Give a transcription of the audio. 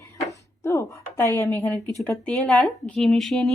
তো তাই আমি এখানে কিছুটা তেল আর ঘি মিশিয়ে নিয়ে।